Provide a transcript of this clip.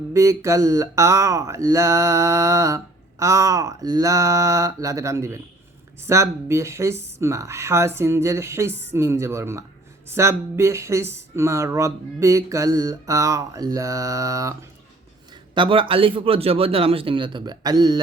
রাব্বিকাল আ'লা, আ'লা, লাতে টান দিবেন। সাব্বিহিসমা, হা সিনজের হিস, মিম জবর মা, সাব্বিহিসমা রব্বিকাল আ'লা। তারপর আলিফ উপর জবর দিয়ে আমার সাথে মিলাতে হবে।